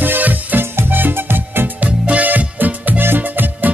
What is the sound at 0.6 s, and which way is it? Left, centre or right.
Music, right.